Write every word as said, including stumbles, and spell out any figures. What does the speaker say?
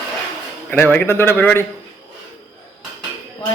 എടേ, വൈകിട്ട് എന്തോടെ പരിപാടി?